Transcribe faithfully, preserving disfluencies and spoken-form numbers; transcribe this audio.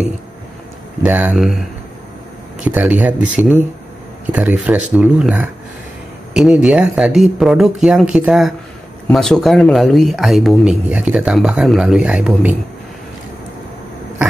Dan kita lihat di sini, kita refresh dulu. Nah, ini dia tadi produk yang kita masukkan melalui iBooming ya, kita tambahkan melalui iBooming. Nah,